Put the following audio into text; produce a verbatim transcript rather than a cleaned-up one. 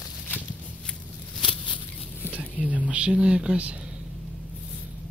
Так, їде машина якась.